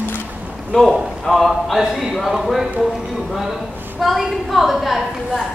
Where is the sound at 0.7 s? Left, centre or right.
Centre.